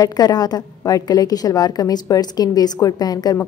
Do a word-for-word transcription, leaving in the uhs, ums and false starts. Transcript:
Set कर रहा था। व्हाइट कलर की शलवार कमीज पर skin waste coat पहनकर।